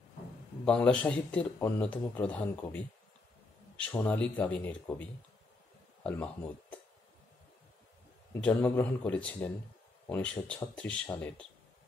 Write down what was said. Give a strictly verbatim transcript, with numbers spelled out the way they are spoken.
বাংলা সাহিত্যের অন্যতম প্রধান কবি, সোনালী কাবিনের কবি আল মাহমুদ জন্মগ্রহণ করেছিলেন উনিশশো ছত্রিশ সালের।